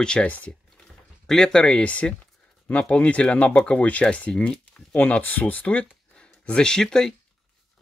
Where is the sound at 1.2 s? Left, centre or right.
Centre.